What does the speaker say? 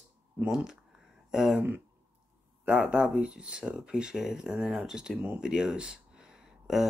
month. That'll be so appreciated, and then I'll just do more videos.